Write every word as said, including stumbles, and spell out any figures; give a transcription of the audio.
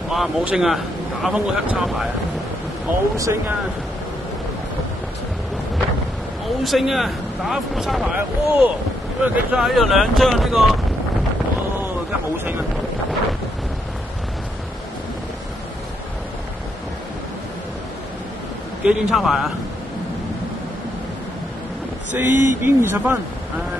哇！冇聲啊！打風嗰刻抄牌啊！冇聲啊！冇聲啊！打風抄牌啊！哦，呢個幾張啊？呢度兩張呢個，哦，真係冇聲啊！幾點抄牌啊？四點二十分，唉。